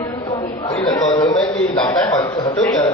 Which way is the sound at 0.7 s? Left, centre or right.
Centre.